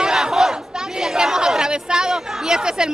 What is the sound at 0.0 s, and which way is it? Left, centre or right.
Battle cry, centre.